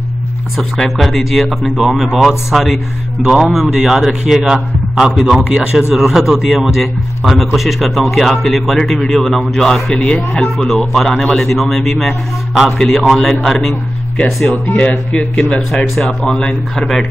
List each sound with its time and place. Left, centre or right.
0.6 s a man's voice: centre
5.5 s a man's voice: centre